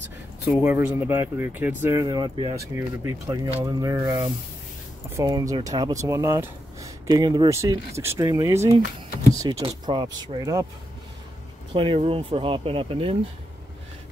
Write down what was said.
So whoever's in the back with your kids there, they don't have to be asking you to be plugging all in their phones or tablets and whatnot. Getting in the rear seat, it's extremely easy. The seat just props right up. Plenty of room for hopping up and in.